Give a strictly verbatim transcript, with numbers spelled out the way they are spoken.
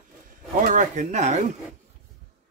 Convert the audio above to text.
I reckon now.